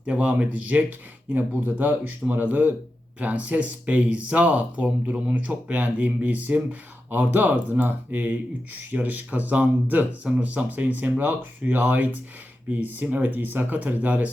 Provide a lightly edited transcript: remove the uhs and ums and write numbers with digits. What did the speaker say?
Devam edecek. Yine burada da 3 numaralı Prenses Beyza form durumunu çok beğendiğim bir isim. Ardı ardına 3 yarış kazandı sanırsam Sayın Semra Aksu'ya ait bir isim. Evet, İsa Katar idaresi.